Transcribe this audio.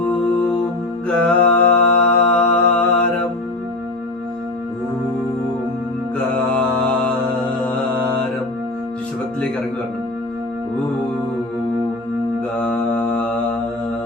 ഓംകാരം ഓംകാരം. ഋഷഭത്തിലേക്ക് ഇറങ്ങി വരണം. ഓംകാരം.